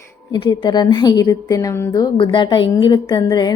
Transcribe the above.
ಇದೇ ಥರನೇ ಇರುತ್ತೆ ನಮ್ಮದು ಗುದ್ದಾಟ. ಹೆಂಗಿರುತ್ತೆ ಅಂದರೆ.